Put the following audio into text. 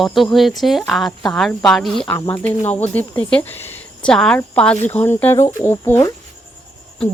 গত হয়েছে। আর তার বাড়ি আমাদের নবদ্বীপ থেকে 4-5 ঘন্টারও ওপর।